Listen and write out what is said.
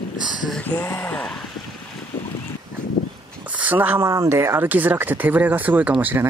すげえ。砂浜なんで歩きづらくて手ぶれがすごいかもしれない。